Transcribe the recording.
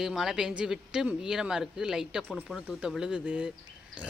மழை பெஞ்சு விட்டு ஈரமாக இருக்குது. லைட்டாக புணு புணு தூத்த விழுகுது.